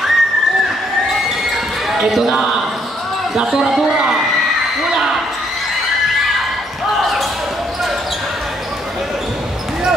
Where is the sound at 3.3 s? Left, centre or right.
Centre.